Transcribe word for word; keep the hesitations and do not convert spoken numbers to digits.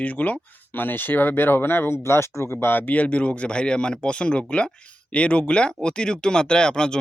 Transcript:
বিষগুলো মানে সেইভাবে বের হবে না এবং ব্লাস্ট রোগ বা বিএলবি রোগ যে ভাইরা মানে পচন রোগগুলো, এই রোগগুলো অতিরিক্ত মাত্রায় আপনার।